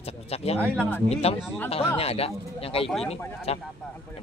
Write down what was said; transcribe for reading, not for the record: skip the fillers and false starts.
Bercak-bercak ya, hitam tengahnya ada yang kayak gini, bercak.